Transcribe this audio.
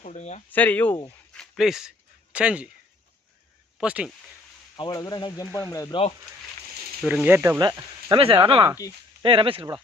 சொல்றீங்க? சரி, you please change posting. அவ்வளோ தூரம் என்னால் ஜம்ப் பண்ண முடியாது ப்ரோ. இவர் இங்கே ஏர்டேபிள். ரமேஷ் வரணுமா? ஏய் ரமேஷ் போடா.